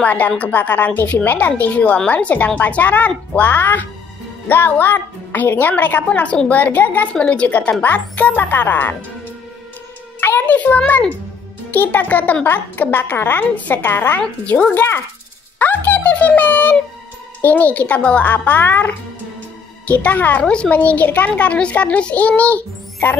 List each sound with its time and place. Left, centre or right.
0.0 s a child's voice: left
7.2 s a child's voice: centre
10.4 s a child's voice: left
13.4 s a woman's voice: left
15.6 s a child's voice: left